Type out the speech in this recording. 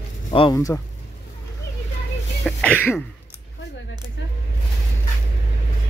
अँ हुन्छ।